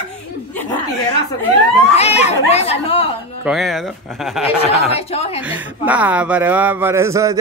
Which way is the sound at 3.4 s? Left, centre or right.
Centre.